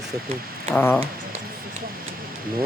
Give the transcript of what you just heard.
Ага. Ну.